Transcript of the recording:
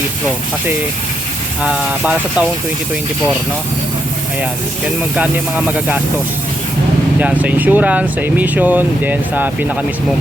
Rehistro kasi para sa taong 2024, no. Ayan, yan magkano yung mga magagastos. Yan, sa insurance, sa emission, then sa pinakamismong